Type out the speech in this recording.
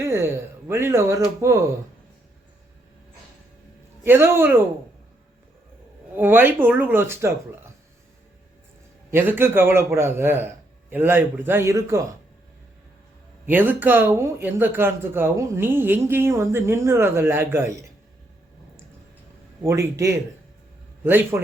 வெளியில் வர்றப்போ ஏதோ ஒரு வைப்பு உள்ளுக்குள்ளே வச்சுட்டாப்புல, எதுக்கும் கவலைப்படாத, எல்லாம் இப்படி தான் இருக்கும், எதுக்காகவும் எந்த காரணத்துக்காகவும் நீ எங்கேயும் வந்து நின்றுடாத, லேக் ஆகி ஓடிக்கிட்டே இரு, லைஃப்.